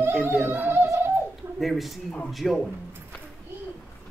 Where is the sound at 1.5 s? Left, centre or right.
Centre.